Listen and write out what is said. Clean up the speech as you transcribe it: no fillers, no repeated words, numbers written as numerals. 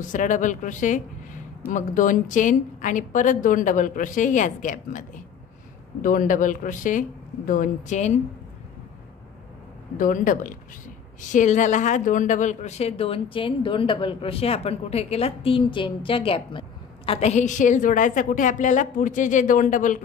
दुसरा double crochet, मग दोन चेन आणि परत दोन डबल क्रोशे याच गॅपमध्ये. दोन डबल क्रोशे, दोन चेन, दोन double crochet. Shell झाला हा. दोन डबल क्रोशे, दोन चेन, दोन डबल क्रोशे. आपण कुठे केला? तीन चेनच्या गॅपमध्ये. आता हे शेल जोडायचा कुठे आपल्याला? पुढचे जे दोन डबल.